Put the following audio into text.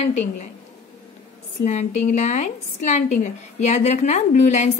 Slanting line, slanting line, slanting line. याद रखना, blue line.